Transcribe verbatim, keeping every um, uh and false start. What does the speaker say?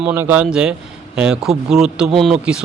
মনে করেন যে খুব গুরুত্বপূর্ণ কিছু।